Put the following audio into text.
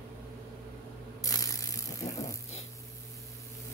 (no speech)